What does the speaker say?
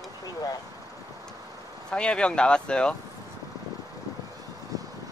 상엽이 형 나갔어요.